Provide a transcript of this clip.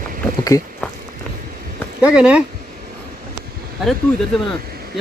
Okay. क्या कहना है? अरे तू इधर से बना।